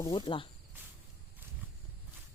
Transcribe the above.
รุดล่ะ